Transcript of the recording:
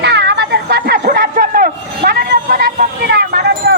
না, আমাদের কথা শোনার জন্য মাননীয় প্রধানমন্ত্রী না, মাননীয়।